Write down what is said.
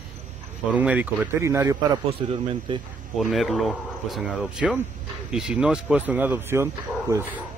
Por un médico veterinario para posteriormente ponerlo pues en adopción. Y si no es puesto en adopción, pues